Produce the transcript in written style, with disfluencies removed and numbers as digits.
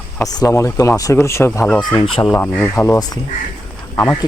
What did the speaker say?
আসসালামু আলাইকুম, আশা করি সবাই ভালো আছেন। ইনশাল্লাহ আমিও ভালো আছি। আমাকে।